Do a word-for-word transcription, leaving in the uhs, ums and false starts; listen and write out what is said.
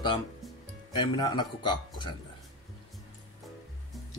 En minä anna kuin kakkosen tälle.